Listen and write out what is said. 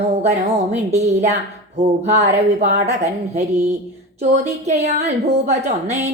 മൂകനോ മിണ്ടീല ഭൂഭാരവിപാടകൻ Hari. ചോദിക്കയാൽ ഭൂപ ചൊന്നേൻ.